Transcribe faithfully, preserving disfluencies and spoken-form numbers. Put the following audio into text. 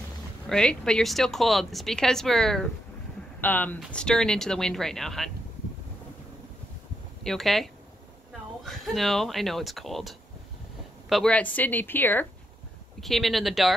Right? But you're still cold. It's because we're um, stern into the wind right now, hun. You okay? No. No, I know it's cold. But we're at Sydney Pier. We came in in the dark.